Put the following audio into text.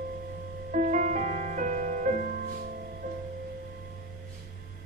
(no speech)